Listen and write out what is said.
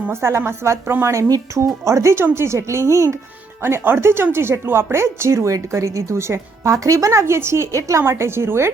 મસાલામાં સ્વાદ પ્રમાણે મીઠું, અડધી ચમચી જેટલી હિંગ અને અડધી ચમચી જેટલું આપણે જીરું એડ કરી દીધું છે. ભાખરી બનાવીએ છીએ એટલા માટે જીરું એડ.